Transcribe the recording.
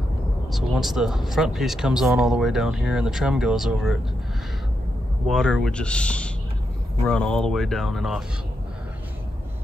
So once the front piece comes on all the way down here and the trim goes over it, water would just run all the way down and off.